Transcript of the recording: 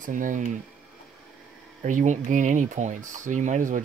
and then, or you won't gain any points. So you might as well